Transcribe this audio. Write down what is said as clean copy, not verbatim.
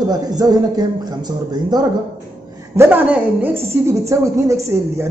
يبقى الزاوية هنا كام؟ 45 درجه. ده معناه ان XC دي بتساوي 2 XL، يعني.